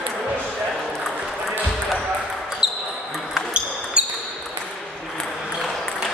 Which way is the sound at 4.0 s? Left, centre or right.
Right.